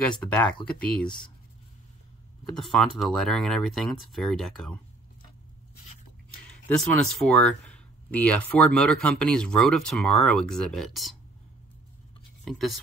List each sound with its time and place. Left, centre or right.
0.0 s speech: centre
2.5 s speech: centre
6.7 s speech: centre
12.4 s speech: centre